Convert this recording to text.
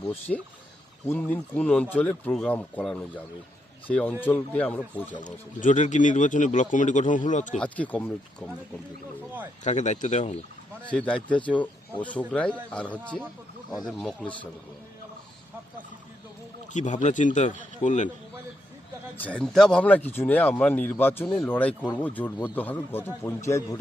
বসে কোন দিন কোন অঞ্চলে প্রোগ্রাম করানো যাবে সেই অঞ্চলকে আমরা পৌঁছাবো। জোটের কি নির্বাচনী ব্লক কমিটি গঠন হলো আজকে? আজকে কমপ্লিট হয়ে গেল। কাকে দায়িত্ব দেওয়া হলো? সেই দায়িত্ব হচ্ছে অশোক রায় আর হচ্ছে আমাদের মকলেশ্বর। কি ভাবনা চিন্তা করলেন? চিন্তা ভাবনা কিছু নেই, আমরা নির্বাচনে লড়াই করব জোটবদ্ধভাবে। গত পঞ্চায়েত ভোটে।